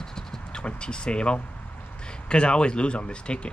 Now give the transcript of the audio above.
27. Because I always lose on this ticket.